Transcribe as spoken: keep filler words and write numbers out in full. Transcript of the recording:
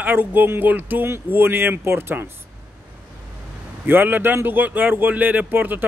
Arugol ngol tun woni importance. Yo Allah dandu goɗɗo arugol leyɗe porto.